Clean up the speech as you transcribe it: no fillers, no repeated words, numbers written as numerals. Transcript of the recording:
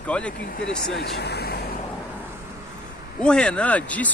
Olha que interessante. O Renan disse